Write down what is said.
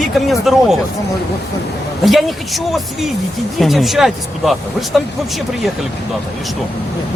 Ко мне здороваться. Да я не хочу вас видеть, идите общайтесь куда-то. Вы же там вообще приехали куда-то или что?